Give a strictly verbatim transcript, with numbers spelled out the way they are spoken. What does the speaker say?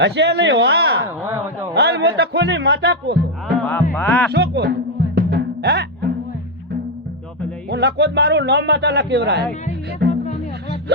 હશે નહીં. વાહ, હાલ હું તખોની માતા કહું છું. શું કહું છું? હે, હું લખો જ મારું નામ માતા લખીવરાય.